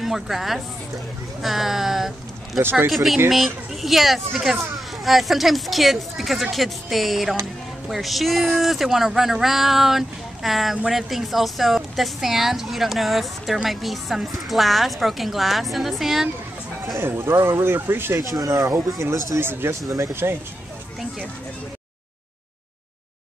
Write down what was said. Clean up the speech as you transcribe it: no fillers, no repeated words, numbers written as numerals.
More grass. The park could be made. Yes, because sometimes kids, because they're kids, they don't wear shoes. They want to run around. One of the things also, the sand. You don't know if there might be some glass, broken glass in the sand. Okay, well, Darwin, I really appreciate you, and I hope we can listen to these suggestions and make a change. Thank you.